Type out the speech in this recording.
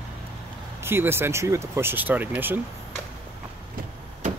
Keyless entry with the push to start ignition.